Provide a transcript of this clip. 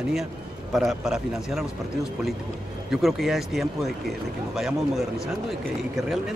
Para financiar a los partidos políticos. Yo creo que ya es tiempo de que nos vayamos modernizando y que realmente.